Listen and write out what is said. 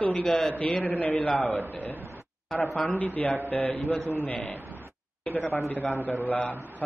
ටික තේරෙන වෙලාවට අර පඬිතයාට ඉවසුන්නේ නෑ. ඒකට පඬිතකම් කරලා.